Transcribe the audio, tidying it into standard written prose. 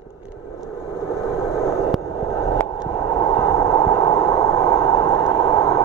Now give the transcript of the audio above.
(no speech)